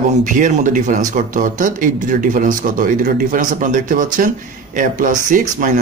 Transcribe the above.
এবং ভি এর মধ্যে ডিফারেন্স করতে, অর্থাৎ এই দুটো ডিফারেন্স কত? এই দুটো ডিফারেন্স আপনারা দেখতে পাচ্ছেন a plus 6 minus।